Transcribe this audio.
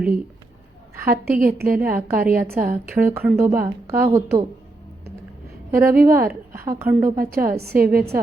हाती घेतलेल्या कार्याचा खेळखंडोबा का होतो? रविवार हा खंडोबाच्या सेवेचा.